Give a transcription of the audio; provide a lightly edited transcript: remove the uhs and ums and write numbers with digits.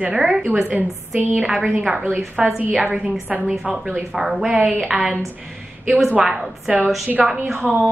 Dinner. It was insane. Everything got really fuzzy. Everything suddenly felt really far away, and it was wild. So she got me home.